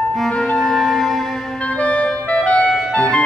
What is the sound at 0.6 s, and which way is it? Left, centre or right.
Music, centre.